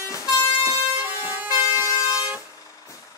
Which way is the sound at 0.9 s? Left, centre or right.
Right.